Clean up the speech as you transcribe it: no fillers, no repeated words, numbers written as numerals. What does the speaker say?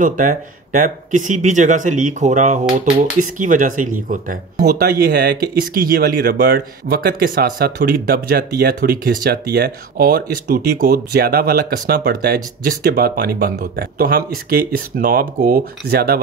होता है। टैप किसी भी जगह से लीक हो रहा हो तो वो इसकी वजह से ही लीक होता है। होता ये है कि इसकी ये वाली रबड़ वक्त के साथ साथ थोड़ी दब जाती है, थोड़ी घिस जाती है और इस टूटी को ज़्यादा वाला कसना पड़ता है, जिसके बाद पानी बंद होता है। तो हम इसके इस नॉब को ज़्यादा।